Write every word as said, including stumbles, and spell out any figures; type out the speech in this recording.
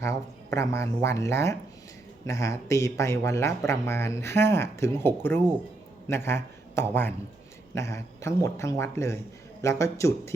ประมาณวันละ นะคะตีไปวันละประมาณ ห้าถึงหก รูปนะคะต่อวัน นะคะทั้งหมดทั้งวัดเลย แล้วก็จุด